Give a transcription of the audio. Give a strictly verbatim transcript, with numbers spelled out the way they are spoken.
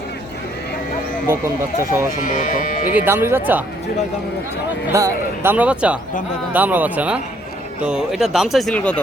বকন বাচ্চা সহ সম্ভবত। এটা কি দামড়ি বাচ্চা? দা- দামড়া বাচ্চা, দামড়া বাচ্চা না? তো এটা দাম চাইছিলেন কত?